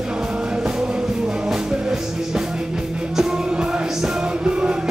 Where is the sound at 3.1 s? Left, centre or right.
Centre.